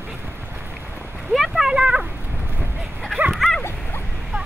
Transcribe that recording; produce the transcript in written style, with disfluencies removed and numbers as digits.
Hier, Paula!